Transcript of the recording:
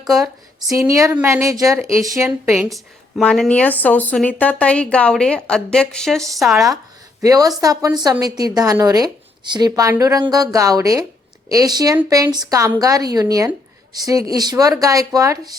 Senior manager, Asian paints, माननीय सौ सुनीताताई गावडे, अध्यक्ष, शाळा व्यवस्थापन समिती धानोरे, श्री पांडुरंग गावडे, एशियन पेंट्स कामगार युनियन, श्री ईश्वर गायकवाड.